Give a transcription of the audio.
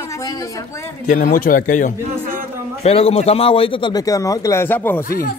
Tiene mucho de aquello. Pero como está más aguadito, tal vez queda mejor que la de sapo, ¿o sí?